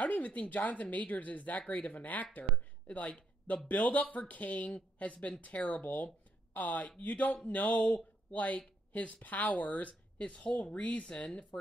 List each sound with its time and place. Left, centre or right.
0.0 s speech: left